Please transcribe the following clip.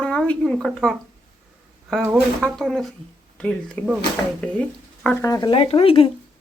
આવી ગયું ને કઠોર, હવે હોલ થતો નથી. ડ્રીલથી બહુ ટ્રાય કરી, અટાણે તો લાઇટ વહી ગઈ.